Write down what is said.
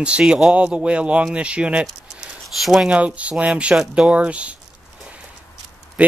See all the way along this unit. Swing out, slam shut doors.